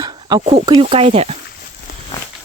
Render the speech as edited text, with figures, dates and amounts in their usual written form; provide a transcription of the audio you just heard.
เอาคุคืออยู่ไกลแท้